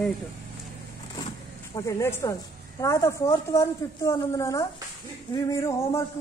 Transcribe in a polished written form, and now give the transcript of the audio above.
8. Okay, next one. తర్వాత fourth one, fifth one ఉంది నాన్న. ఇవి మీరు హోంవర్క్.